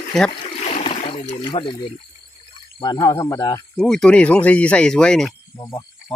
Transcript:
นี่ครับ พอได้เล่น พอได้เล่น บ้านเฮาธรรมดา อุ้ย ตัวนี้สงสัยสิใส่สวยนี่ บ่ บ่